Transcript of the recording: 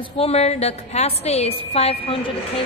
Transformer, the capacity is 500 kVA.